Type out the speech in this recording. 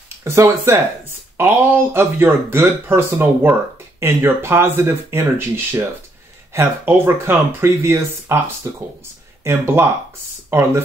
So it says, all of your good personal work and your positive energy shift have overcome previous obstacles and blocks are